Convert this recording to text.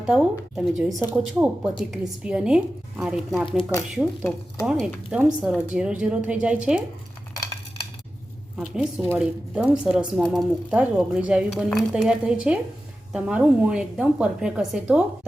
બતાવું. તમે જોઈ શકો છો, ઉપરથી ક્રિસ્પી અને આ રીતના આપણે કરશું તો પણ એકદમ સરસ ઝીરો ઝીરો થઈ જાય છે. આપણે સુવાળી એકદમ સરસ મોંમાં મૂકતા જ ઓગળી જાય એવી બનીને તૈયાર થઈ છે. તમારું મોણ એકદમ પરફેક્ટ હશે તો.